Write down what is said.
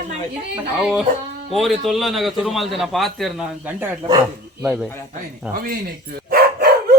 ಅವು ಕೋರಿ ತೊಲ್ಲನಾಗ ತುರುಮಲ್ದಿನ ಪಾತಿರ್ನ ಗಂಟೆ ಗಟ್ಟಲೆ. ಬಾಯ್ ಬಾಯ್. ಅವೇನಕ್ಕೆ?